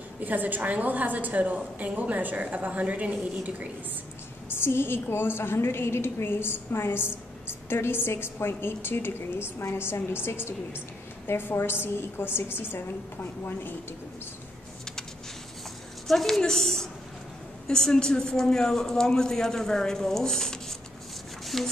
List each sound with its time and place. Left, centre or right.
0.2 s a woman's voice: right
4.5 s a woman's voice: left
16.1 s a woman's voice: centre